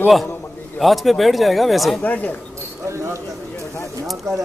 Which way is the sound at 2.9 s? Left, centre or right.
Right.